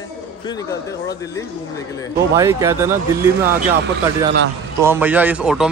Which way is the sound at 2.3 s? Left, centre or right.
Centre.